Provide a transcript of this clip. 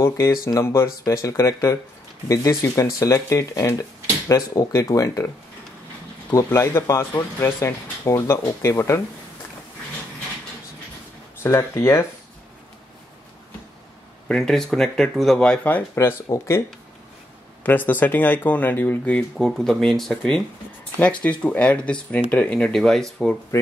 Lowercase, number, special character. With this you can select it and press OK to enter. To apply the password, press and hold the OK button. Select yes. Printer is connected to the Wi-Fi. Press OK. Press the setting icon and you will go to the main screen. Next is to add this printer in a device for print.